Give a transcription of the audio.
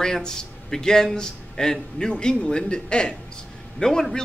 France begins and New England ends. No one really